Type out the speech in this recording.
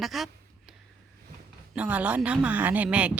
นะครับ น้องอารอนทำอาหารให้แม่